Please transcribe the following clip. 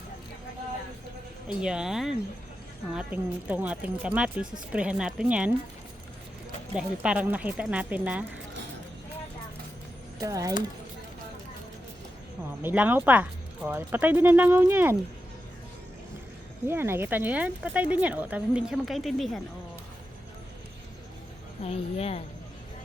Ayan. Itong ating kamatis, isprayhan natin yan. Dahil parang nakita natin na ito ay, oh, may langaw pa. Oh, patay din ang langaw niyan. Yan, nakita nyo yan? Patay din yan. Oh, tapos hindi siya magkaintindihan. Oh. Ayan.